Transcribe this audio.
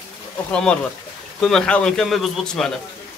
أخرى مرة، كل ما نحاول نكمل بزبطش معنا.